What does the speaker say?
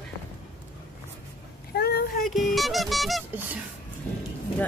Hello, Huggy.